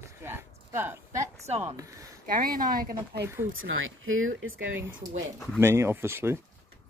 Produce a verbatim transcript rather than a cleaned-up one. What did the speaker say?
Yet, but bets on. Gary and I are going to play pool tonight. Who is going to win? Me, obviously.